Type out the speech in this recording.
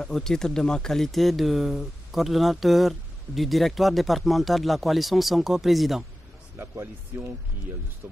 Au titre de ma qualité de coordonnateur du directoire départemental de la coalition Sonko Président. La coalition qui justement.